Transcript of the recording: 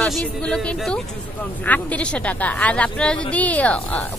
পিসগুলো কিন্তু 3800 টাকা। আর আপনারা যদি